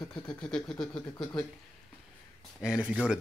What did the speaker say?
Click, click, click, click, click, click, click, click, click, click. And if you go to